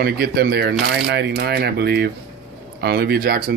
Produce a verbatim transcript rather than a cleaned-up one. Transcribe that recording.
Want to get them, they are nine ninety-nine, I believe, on Olivia Jackson.